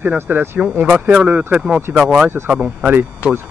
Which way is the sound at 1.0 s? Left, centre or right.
Centre.